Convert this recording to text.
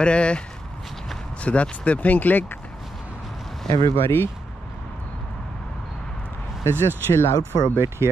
But so that's the Pink Lake, everybody. Let's just chill out for a bit here.